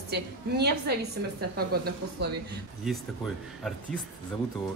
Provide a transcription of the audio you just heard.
Не в зависимости от погодных условий. Есть такой артист, зовут его